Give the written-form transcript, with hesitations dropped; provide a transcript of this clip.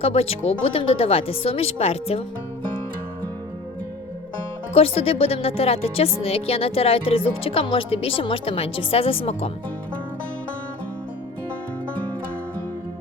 Кабачку будемо додавати суміш перців. Також сюди будемо натирати часник. Я натираю 3 зубчика, можете більше, можете менше, все за смаком.